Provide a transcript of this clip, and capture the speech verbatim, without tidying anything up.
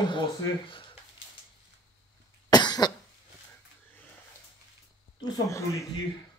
Włosy. Tu są króliki.